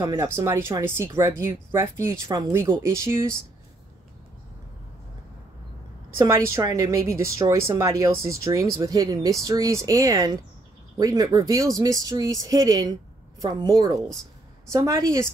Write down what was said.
Coming up. Somebody trying to seek refuge from legal issues. Somebody's trying to maybe destroy somebody else's dreams with hidden mysteries and, wait a minute, reveals mysteries hidden from mortals. Somebody is